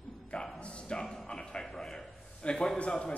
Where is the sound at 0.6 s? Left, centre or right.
Left.